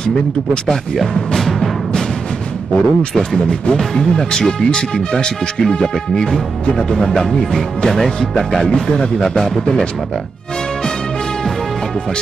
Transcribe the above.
Του προσπάθεια. Ο ρόλος του αστυνομικού είναι να αξιοποιήσει την τάση του σκύλου για παιχνίδι και να τον ανταμείβει για να έχει τα καλύτερα δυνατά αποτελέσματα.